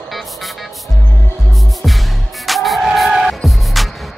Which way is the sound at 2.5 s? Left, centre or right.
Centre.